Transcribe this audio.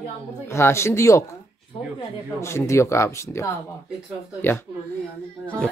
Ha, şimdi yok. Soğuk yani. Şimdi yok abi, şimdi yok. Daha var. Etrafta Ya. Buranın yani bayağı. Yok.